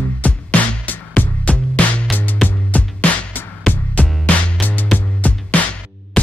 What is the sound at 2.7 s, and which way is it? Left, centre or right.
Music, left.